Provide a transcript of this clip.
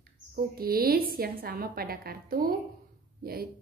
Cookies yang sama pada kartu, yaitu.